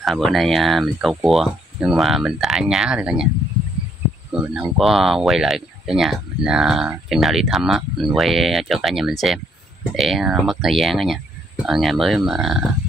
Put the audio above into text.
Bữa nay mình câu cua nhưng mà mình thả nhá thôi cả nhà, mình không có quay lại cả nhà. Mình chừng nào đi thăm á mình quay cho cả nhà mình xem để mất thời gian cả nhà. Ngày mới mà.